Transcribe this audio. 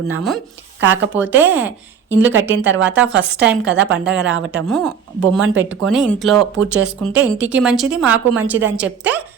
కాకపోతే ఇల్లు కట్టిన తర్వాత ఫస్ట్ టైం కదా పండగ రావటము, బొమ్మను పెట్టుకొని ఇంట్లో పూజ చేసుకుంటే ఇంటికి మంచిది మాకు మంచిది అని చెప్తే.